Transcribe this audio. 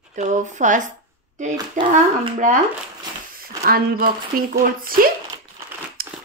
তো ফার্স্ট এটা আমরা আনবক্সিং করছি।